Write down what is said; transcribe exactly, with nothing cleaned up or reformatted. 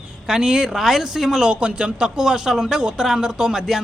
కానీ రాయలసీమలో కొంచెం తక్కువ వర్షాలు ఉంటాయి ఉత్తరాంధ్రతో మధ్య.